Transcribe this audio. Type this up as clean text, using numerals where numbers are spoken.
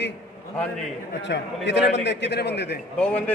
हाँ जी। अच्छा, कितने बंदे थे? दो बंदे।